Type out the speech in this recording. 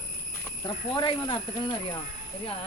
എത്ര പോരായ്മ നടത്തക്കണെന്ന് അറിയാം. ഒരു.